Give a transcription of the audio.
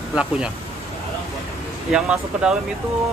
Pelakunya? Yang masuk ke dalam itu.